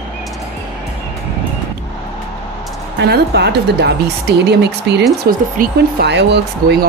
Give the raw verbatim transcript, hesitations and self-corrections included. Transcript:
Another part of the Derby Stadium experience was the frequent fireworks going